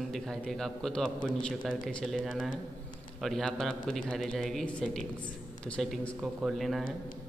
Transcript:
दिखाई देगा आपको, तो आपको नीचे करके चले जाना है और यहाँ पर आपको दिखाई दे जाएगी सेटिंग्स। तो सेटिंग्स को खोल लेना है।